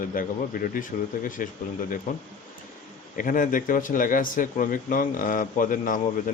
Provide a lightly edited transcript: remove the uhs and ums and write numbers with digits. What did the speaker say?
দেখাবো। ভিডিওটি শুরু থেকে শেষ পর্যন্ত দেখুন। এখানে দেখতে পাচ্ছেন লেখা আছে ক্রমিক নং, পদের নাম ও বেতন।